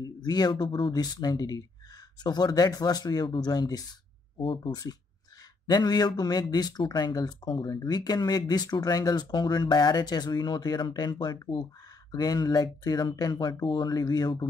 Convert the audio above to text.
We have to prove this 90 degree. So for that, first we have to join this O to C. Then we have to make these two triangles congruent. We can make these two triangles congruent by RHS. We know theorem 10.2. Again, like theorem 10.2 only, we have to